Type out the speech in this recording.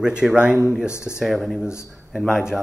Richie Ryan used to say when he was in my job.